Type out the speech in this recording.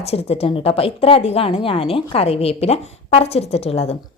പറിച്ചെടുത്തിട്ടുണ്ട് കേട്ടോ. അപ്പോൾ ഇത്ര അധികമാണ് ഞാൻ കറിവേപ്പില പറിച്ചെടുത്തിട്ടുള്ളത്.